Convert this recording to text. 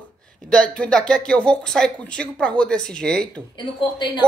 Tu ainda quer que eu vou sair contigo pra rua desse jeito? Eu não cortei, não.